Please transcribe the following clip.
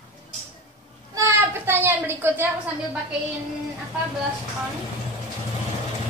Nah, pertanyaan berikutnya aku sambil pakein apa blush on.